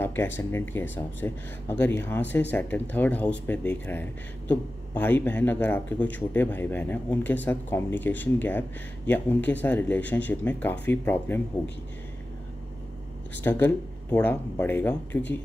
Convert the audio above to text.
आपके एसेंडेंट के हिसाब से, अगर यहाँ से Saturn third house पे देख रहा है तो भाई बहन, अगर आपके कोई छोटे भाई बहन हैं, उनके साथ कम्युनिकेशन गैप या उनके साथ रिलेशनशिप में काफ़ी प्रॉब्लम होगी, स्ट्रगल थोड़ा बढ़ेगा, क्योंकि